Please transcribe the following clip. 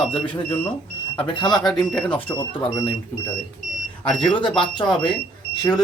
অবজারভেশনের জন্য আপনি খামাখা ডিমটাকে নষ্ট করতে পারবেন না ইনকিউবেটারে। আর যেগুলোতে বাচ্চা হবে সেগুলো।